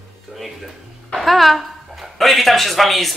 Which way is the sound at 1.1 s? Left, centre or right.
Centre.